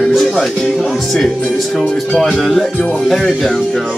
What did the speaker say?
It's great, you can't really see it, but it's called, it's by the Let Your Hair Down Girls.